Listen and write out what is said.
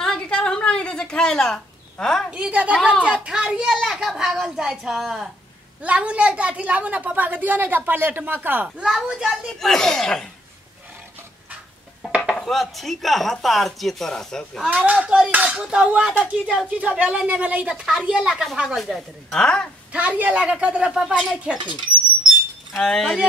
अहाँके कारण हमरा नहि दै छै खाय ला। हां ई तऽ देखै छियै थारिये लए कऽ भागल जाइ छै। लाबू ने एकटा अथी लाबू ने, पापा के दियौ ने एकटा प्लेट मे कऽ लाबू जल्दी प्लेट। कथी का हतार छियै तोरा सबके? आरो तोरी के पुतहुआ तऽ की जे किछो भेलै नहि भेलै, ई तऽ थारिये लए कऽ भागल जाइत रहै। हां थारिये लए कऽ कहैत रहै पापा नहि खेतै। अरे।